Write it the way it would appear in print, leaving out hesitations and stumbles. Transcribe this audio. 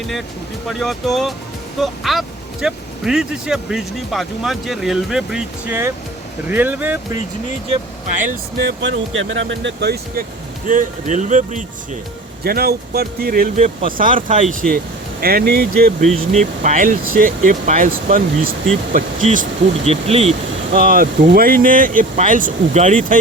તૂટી પડ્યો હતો. તો આ જે બ્રિજ છે, બ્રિજની બાજુમાં જે રેલવે બ્રિજ છે, રેલવે બ્રિજની જે પાઇલ્સને પણ હું કેમેરામેનને કહીશ કે જે રેલવે બ્રિજ છે, જેના ઉપરથી રેલવે પસાર થાય છે, એની જે બ્રિજની પાઇલ્સ છે એ પાઇલ્સ પણ 20થી 25 ફૂટ જેટલી ધોવાઈને એ પાઇલ્સ ઉઘાડી થઈ.